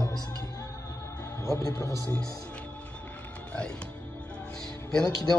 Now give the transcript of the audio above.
Esse aqui. Vou abrir pra vocês. Aí. Pena que deu.